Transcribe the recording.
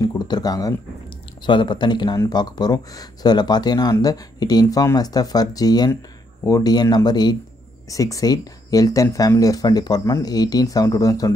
கொடுத்துருக்காங்க. ஸோ அதை பற்றி இன்றைக்கி நான் பார்க்க போகிறோம். ஸோ அதில் பார்த்தீங்கன்னா வந்து it inform as the for GN ODN number 868 Health and Family Welfare Department 18/7/2020.